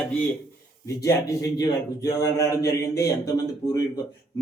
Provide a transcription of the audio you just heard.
విద్య అభ్యసించి వారికి ఉద్యోగాలు రావడం జరిగింది. ఎంతోమంది పూర్వీకులు.